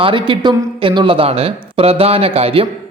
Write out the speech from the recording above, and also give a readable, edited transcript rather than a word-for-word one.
മാറിക്കിട്ടും എന്നുള്ളതാണ് പ്രധാന കാര്യം.